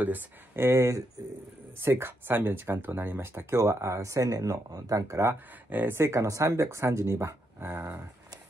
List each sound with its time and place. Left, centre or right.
0.0 s speech: right
5.7 s speech: right